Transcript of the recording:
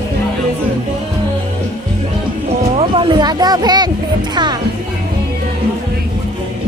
โอ้ บ่เหลือเด้อ เพลงปิดค่ะ